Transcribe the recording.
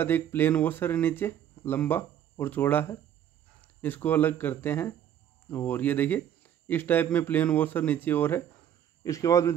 एक plane washer है नीचे, लंबा और चौड़ा है, इसको अलग करते हैं। और ये देखिए इस टाइप में प्लेन वॉशर नीचे और है। इसके बाद में।